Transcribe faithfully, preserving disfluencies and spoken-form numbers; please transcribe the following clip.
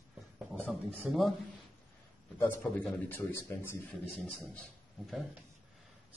or something similar, but that's probably going to be too expensive for this instance. Okay.